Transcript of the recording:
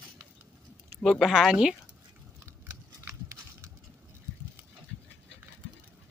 Look behind you.